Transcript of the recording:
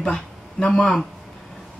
Ba na mo.